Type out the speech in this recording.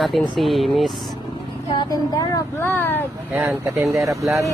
Natin si Miss Katindera Vlog. Ayan, Katindera Vlog.